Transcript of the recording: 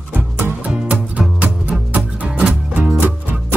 (no speech)